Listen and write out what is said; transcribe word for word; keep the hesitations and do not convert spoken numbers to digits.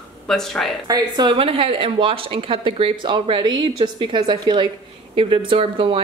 Let's try it. All right, so I went ahead and washed and cut the grapes already just because I feel like it would absorb the lime.